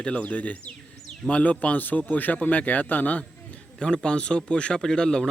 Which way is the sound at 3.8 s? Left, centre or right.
Centre.